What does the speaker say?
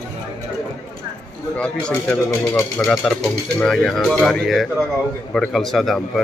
काफ़ी संख्या में लोगों का लगातार पहुंचना यहाँ जारी है बड़खालसा धाम पर।